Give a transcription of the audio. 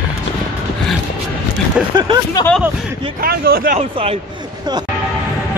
No, you can't go outside.